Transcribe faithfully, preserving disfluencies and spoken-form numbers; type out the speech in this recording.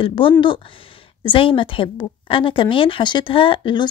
البندق، زي ما تحبوا. أنا كمان حشيتها لوز.